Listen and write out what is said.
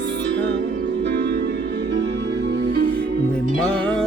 Ми.